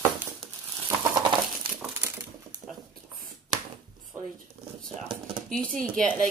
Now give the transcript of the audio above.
Fully off. Usually you get like.